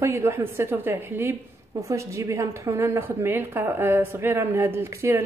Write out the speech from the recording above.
نفيض واحد نص لتر تاع الحليب، وفاش تجيبيها مطحونه ناخذ معلقه صغيرة من هاد الكثيرة.